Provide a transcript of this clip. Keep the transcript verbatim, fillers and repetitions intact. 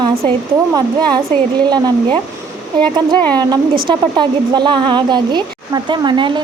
ಆಸೆ ಇತ್ತು. ಮದುವೆ ಆಸೆ ಇರಲಿಲ್ಲ ನನಗೆ, ಯಾಕಂದರೆ ನಮ್ಗೆ ಇಷ್ಟಪಟ್ಟಾಗಿದ್ವಲ್ಲ ಹಾಗಾಗಿ. ಮತ್ತು ಮನೆಯಲ್ಲಿ.